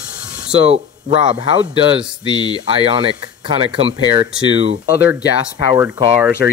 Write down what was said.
So, Rob, how does the Ioniq kind of compare to other gas-powered cars or